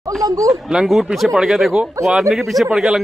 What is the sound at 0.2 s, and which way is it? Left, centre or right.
Speech, right.